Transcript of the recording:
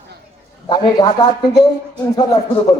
আমি ঢাকার থেকেই ইনশাল্লাহ শুরু করব।